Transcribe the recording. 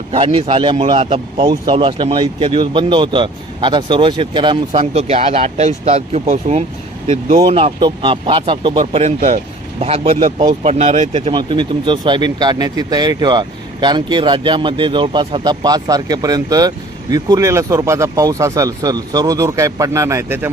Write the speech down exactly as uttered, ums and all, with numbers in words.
काढणीस आल्यामुळं आता पाऊस चालू असल्यामुळे इतक्या दिवस बंद होतं. आता सर्व शेतकऱ्यांना सांगतो की आज अठ्ठावीस तारखेपासून ते दोन ऑक्टोबर पाच ऑक्टोबरपर्यंत भाग बदलत पाऊस पडणार आहे. त्याच्यामुळे तुम्ही तुमचं सोयाबीन काढण्याची तयारी ठेवा, कारण की राज्यामध्ये जवळपास आता पाच तारखेपर्यंत विखुरलेल्या स्वरूपाचा पाऊस असेल, सर सर्वदूर काही पडणार नाही. त्याच्यामुळे.